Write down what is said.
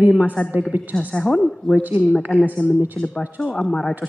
ማሳደግ ብቻ ሳይሆን ወጪን መቀነስ የምንችልባቸው አማራጮች።